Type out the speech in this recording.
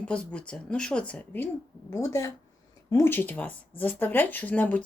Позбуться. Ну що це? Він буде мучить вас, заставлять щось-небудь.